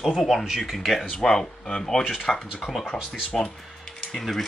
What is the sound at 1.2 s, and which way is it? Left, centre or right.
Speech, centre.